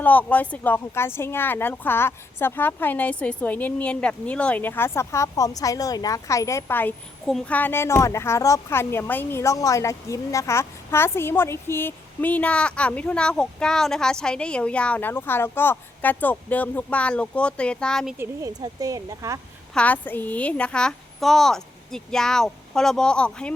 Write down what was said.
ลอกรอยสึกหรอของการใช้งานนะลูกค้า สภาพภายในสวยๆ เนียนๆ แบบนี้เลยนะคะ สภาพพร้อมใช้เลยนะ ใครได้ไปคุ้มค่าแน่นอนนะคะ รอบคันเนี่ยไม่มีร่องรอยลักยิ้มนะคะ ภาษีหมดอีกทีมีนามิถุนา69 นะคะ ใช้ได้ยาวๆนะลูกค้าแล้วก็กระจกเดิมทุกบานโลโก้โตโยต้ามีติดให้เห็นชัดเจนนะคะ ภาษีนะคะ ก็อีกยาวพรบออกให้